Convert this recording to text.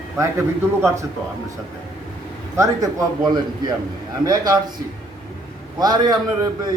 কয়েকটা বৃদ্ধ লোক আসছে তো আপনার সাথে বাড়িতে। বলেন কি আপনি, আমি একা আসছি। আরে আপনার।